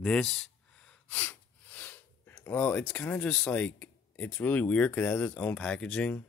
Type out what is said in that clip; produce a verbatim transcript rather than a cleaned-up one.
This, well, it's kinda just like, it's really weird 'cause it has its own packaging.